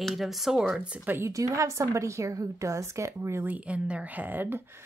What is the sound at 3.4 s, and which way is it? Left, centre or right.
Speech, right.